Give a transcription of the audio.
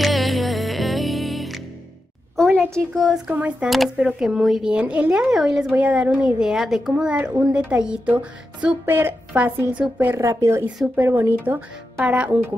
Hola chicos, ¿cómo están? Espero que muy bien. El día de hoy les voy a dar una idea de cómo dar un detallito súper fácil, súper rápido y súper bonito para un cumpleaños.